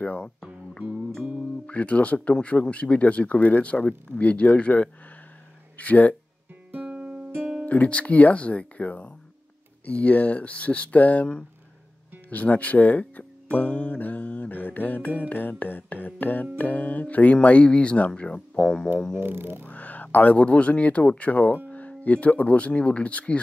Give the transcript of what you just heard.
Jo. Protože to zase k tomu člověk musí být jazykovědec, aby věděl, že lidský jazyk, jo, je systém značek, který mají význam, že jo. Ale odvozený je to od čeho? Je to odvozený od lidských